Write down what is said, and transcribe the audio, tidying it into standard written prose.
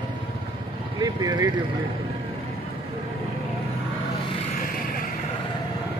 Clip, video clip.